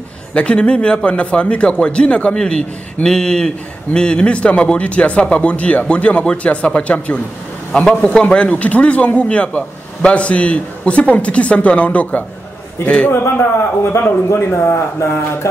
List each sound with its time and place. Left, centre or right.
0.3 s speech: centre
13.1 s a man's voice: left